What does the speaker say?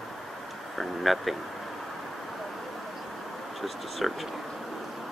For nothing. Just a search.